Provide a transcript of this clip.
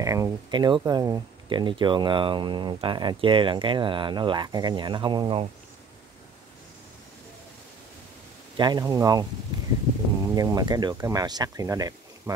Ăn cái nước trên thị trường người ta chê là cái là nó lạc nha cả nhà, nó không có ngon, trái nó không ngon, nhưng mà cái được cái màu sắc thì nó đẹp.